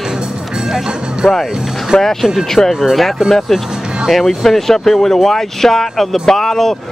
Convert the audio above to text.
Treasure. Right, trash into treasure, and that's the message. And we finish up here with a wide shot of the bottle.